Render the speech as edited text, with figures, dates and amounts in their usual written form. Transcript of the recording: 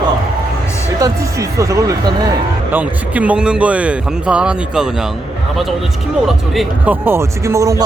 일단 티슈 있어. 저걸로 일단 해. 형, 치킨 먹는 거에 감사하라니까 그냥. 아, 맞아. 오늘 치킨 먹으러 왔지 우리. 치킨 먹으러 온 거.